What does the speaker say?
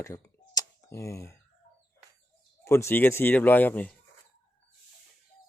ครับ พ่นสีกันสีเรียบร้อยครับนี่